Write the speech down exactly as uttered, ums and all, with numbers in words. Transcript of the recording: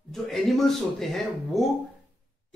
जो एनिमल्स होते हैं वो।